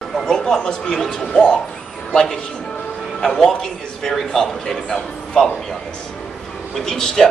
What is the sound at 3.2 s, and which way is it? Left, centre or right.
A man's voice, centre.